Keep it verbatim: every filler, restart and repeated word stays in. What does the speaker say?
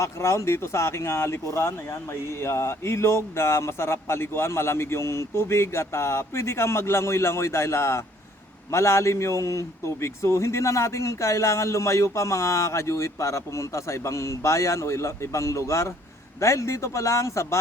Background dito sa aking ah, likuran, ayan, may ah, ilog na masarap paliguan, malamig yung tubig at ah, pwede kang maglangoy-langoy dahil ah, malalim yung tubig. So hindi na natin kailangan lumayo pa, mga kajuit, para pumunta sa ibang bayan o ila- ibang lugar. Dahil dito pa lang sa